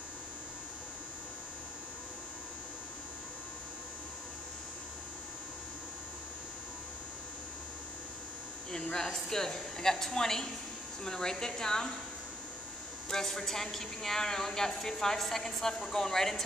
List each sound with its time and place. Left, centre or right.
8.7 s a man's voice: centre
13.1 s a man's voice: centre